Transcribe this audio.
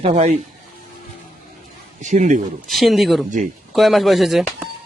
এটা ভাই সিন্ধি গরু। সিন্ধি গরু। জি। কয় মাস বয়স হয়েছে?